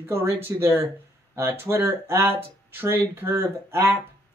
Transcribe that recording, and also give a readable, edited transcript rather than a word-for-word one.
Go right to their Twitter at TradeCurve app.